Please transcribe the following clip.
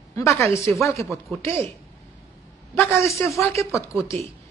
M pa ka resevwa l kenpòt kote. M pa ka resevwa l kenpòt kote.